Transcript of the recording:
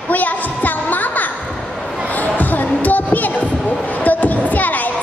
我要去找妈妈。很多蝙蝠都停下来。